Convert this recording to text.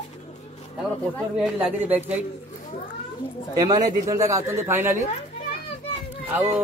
ତାଙ୍କର ପୋଷ୍ଟର ବି ହେଇଠି ଲାଗିଛି ବ୍ୟାକ୍ ସାଇଡ୍। ଏମାନେ ଦି ଜଣ ଯାକ ଆସୁଛନ୍ତି ଫାଇନାଲି। ଆଉ।